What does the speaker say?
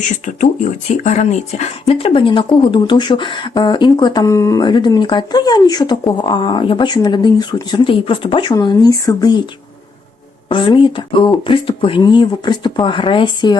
Чистоту і оці границі. Не треба ні на кого думати, тому що інколи там люди мені кажуть: "Ну я нічого такого", а я бачу на людині сутність. Розумієте, я її просто бачу, вона на ній сидить. Розумієте? Приступи гніву, приступи агресії.